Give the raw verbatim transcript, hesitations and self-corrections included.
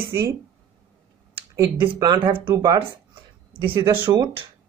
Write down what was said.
See it, this plant have two parts. This is the shoot.